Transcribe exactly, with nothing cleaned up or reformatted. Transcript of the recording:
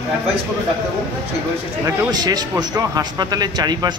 Advice করবে ডাক্তারবাবু সেইভাবে সে চলবে। ডাক্তারবাবু, শেষ প্রশ্ন, হাসপাতালের চারিপাশ।